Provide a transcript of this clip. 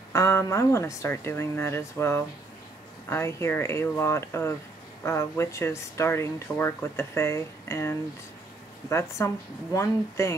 I want to start doing that as well. I hear a lot of witches starting to work with the Fae, and that's one thing.